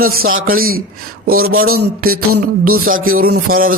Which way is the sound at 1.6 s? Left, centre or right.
Right.